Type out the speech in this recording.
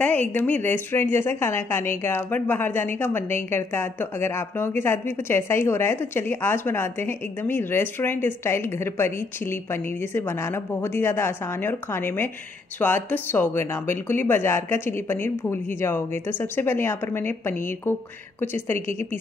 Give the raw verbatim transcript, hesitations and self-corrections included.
है एकदम ही रेस्टोरेंट जैसा खाना खाने का, बट बाहर जाने का मन नहीं करता। तो अगर आप लोगों के साथ भी कुछ ऐसा ही हो रहा है तो चलिए आज बनाते हैं एकदम ही रेस्टोरेंट स्टाइल घर पर ही चिली पनीर, जिसे बनाना बहुत ही ज़्यादा आसान है और खाने में स्वाद तो सौ गुना, बिल्कुल ही बाजार का चिली पनीर भूल ही जाओगे। तो सबसे पहले यहाँ पर मैंने पनीर को कुछ इस तरीके के पीस।